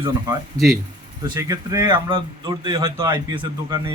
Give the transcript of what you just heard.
হয়। জি। তো সেই ক্ষেত্রে আমরা দৌড় দিই হয়তো আইপিএস এর দোকানে।